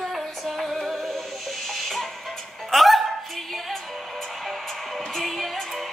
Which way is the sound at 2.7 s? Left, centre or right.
Centre.